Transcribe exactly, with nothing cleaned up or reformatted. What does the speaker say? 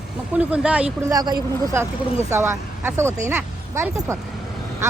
मग कुणी कोण जा, इकडून जा का इकडून घुसावा, तिकडून घुसावा, असं होतंय ना. बारीकच होत.